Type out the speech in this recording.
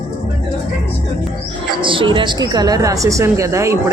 శ్రీరాజ్కి colour రాసేసాను కదా, ఇప్పుడు.